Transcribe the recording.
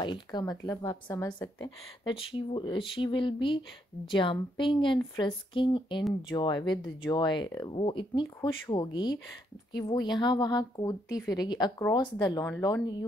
Wild का मतलब आप समझ सकते हैं that she will be jumping and frisking in joy, with joy. वो इतनी खुश होगी कि वो यहाँ वहाँ कूदती फिरेगी। Across the lawn, lawn.